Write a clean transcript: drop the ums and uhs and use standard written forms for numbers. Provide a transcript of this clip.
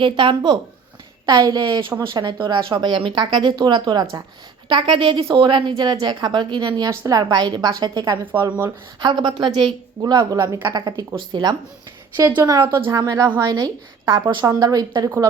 আনবো, তাইলে সমস্যা নাই, তোরা সবাই আমি টাকা দিয়ে তোরা তোরা যা। টাকা দিয়ে দিছে, ওরা নিজেরা যা খাবার কিনে নিয়ে আসছিল। আর বাইরে বাসায় থেকে আমি ফলমূল হালকা পাতলা যেইগুলো ওগুলো আমি কাটাকাটি করছিলাম, সেজন্য আর অত ঝামেলা হয় নাই। তারপর সন্ধ্যার ইফতারি খোলা।